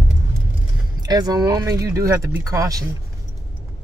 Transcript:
As a woman, you do have to be cautious.